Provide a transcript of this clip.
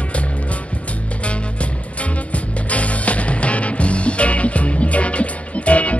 (no speech)